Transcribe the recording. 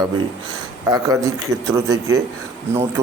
একাধিক ক্ষেত্র থেকে নতুন।